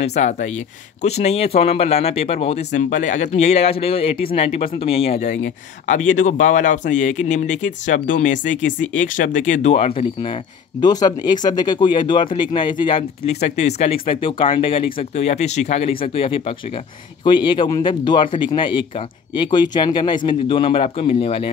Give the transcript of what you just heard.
सा आता है। ये कुछ नहीं है, 100 नंबर लाना, पेपर बहुत ही सिंपल है। अगर तुम यही लगा चलेगा 80 से 90% तुम यहीं आ जाएंगे। अब ये देखो बा वाला ऑप्शन ये है कि निम्नलिखित शब्दों में से किसी एक शब्द के दो अर्थ लिखना है। दो शब्द, एक शब्द का कोई दो अर्थ लिखना है। जैसे आप लिख सकते हो, इसका लिख सकते हो, कांड का लिख सकते हो, या फिर शिखा का लिख सकते हो, या फिर पक्ष का। कोई एक मतलब दो अर्थ लिखना है, एक का एक कोई चयन करना है, इसमें 2 नंबर आपको मिलने वाले हैं।